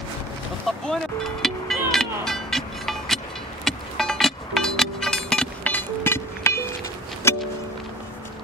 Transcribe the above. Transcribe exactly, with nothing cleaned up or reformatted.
الطبونه.